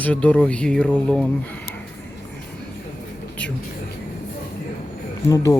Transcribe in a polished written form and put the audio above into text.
Дуже дорогий рулон. Ну, добре.